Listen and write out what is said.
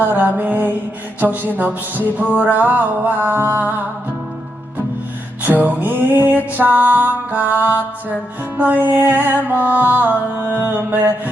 바람이 정신없이 불어와 종이장 같은 너의 마음에.